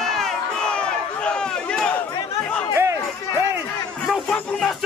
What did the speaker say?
Ei, ei, não foi pro nosso.